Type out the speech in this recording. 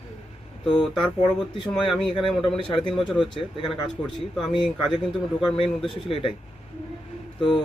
তো তার পরবর্তী সময় আমি এখানে মোটামুটি 3.5 বছর হচ্ছে এখানে কাজ করছি। তো আমি কাজে কিন্তু ঢোকার মেইন উদ্দেশ্য ছিল এটাই। তো।